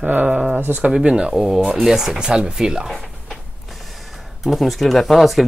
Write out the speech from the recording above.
Så skal vi begynne å lese inn selve fila. Måten du skriver det på, da skriver.